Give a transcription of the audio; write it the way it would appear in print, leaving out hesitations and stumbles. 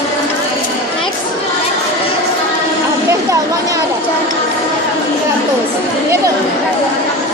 Next. Habis dah uangnya ada. 100. Gitu.